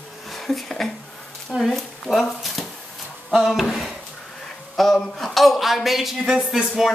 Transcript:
Okay. Alright, well, oh, I made you this morning.